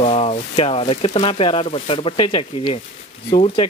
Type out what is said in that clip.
वाह क्या बात है, कितना प्यारा दुपट्टा। दुपट्टे चेक कीजिए, सूट चेक।